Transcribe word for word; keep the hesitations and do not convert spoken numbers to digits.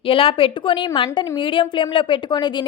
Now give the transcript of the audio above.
ఇలా పెట్టుకొని మంటని మీడియం ఫ్లేమ్లో పెట్టుకొని దీన్ని.